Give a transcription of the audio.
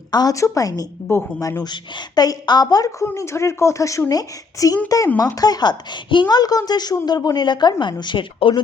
আজও পায়নি বহু মানুষ। তাই আবার ঘূর্ণিঝড়ের কথা শুনে চিন্তায় মাথায় হাত হিঙ্গলগঞ্জের সুন্দরবন এলাকার মানুষের।